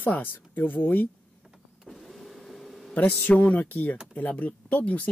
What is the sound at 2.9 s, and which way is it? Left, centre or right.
Speech, left.